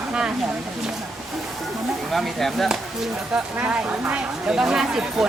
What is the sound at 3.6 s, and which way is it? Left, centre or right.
Speech, right.